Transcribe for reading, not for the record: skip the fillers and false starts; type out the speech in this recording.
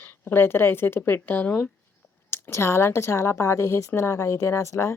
ఇక్కడైతే రైస్ అయితే పెట్టాను. చాలా అంటే చాలా బాధ వేసేసింది నాకైతే అసలు.